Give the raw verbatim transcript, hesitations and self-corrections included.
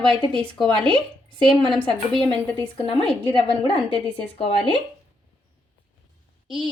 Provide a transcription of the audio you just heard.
అయితే తీసుకోవాలి. సేమ్ మనం సగ్గుబియ్యం ఎంత తీసుకున్నామో ఇడ్లీ రవ్వను కూడా అంతే తీసేసుకోవాలి. ఈ.